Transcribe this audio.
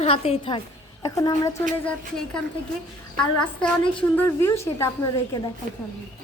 হাতেই থাক। এখন আমরা চলে যাচ্ছি এখান থেকে, আর রাস্তায় অনেক সুন্দর ভিউ, সেটা আপনাদেরকে দেখাই চলুন।